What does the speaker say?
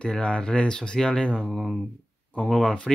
Las redes sociales, con Global Free.